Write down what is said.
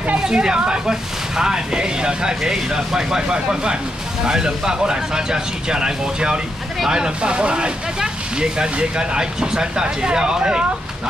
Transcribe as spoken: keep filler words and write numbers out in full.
五只两百块，太便宜了，太便宜了，快快快快快！来两百块来，三只四只来五只你，来两百块来，一干一干来，七三大姐要嘿。来。